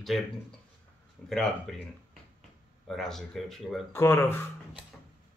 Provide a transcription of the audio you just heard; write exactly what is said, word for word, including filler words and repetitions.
Gde grad brine. Razlika je očigledna. Korov.